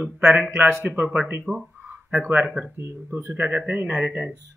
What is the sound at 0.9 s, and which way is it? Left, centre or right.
Speech, right.